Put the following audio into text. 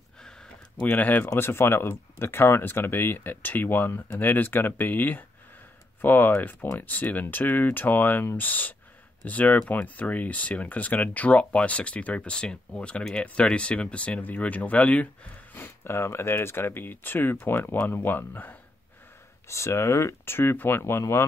We're going to have, I'm just going to find out what the current is going to be at T1, and that is going to be 5.72 times 0.37, because it's going to drop by 63%, or it's going to be at 37% of the original value, and that is going to be 2.11. So 2.11.